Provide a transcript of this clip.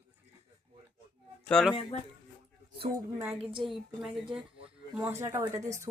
চলো। আমি একবার স্যুপ ম্যাগির যে ইপি ম্যাগির যে মশলাটা, ওইটা দিয়ে স্যুপ।